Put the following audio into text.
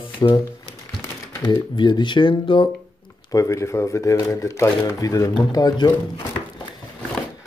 E via dicendo. Poi ve li farò vedere nel dettaglio nel video del montaggio.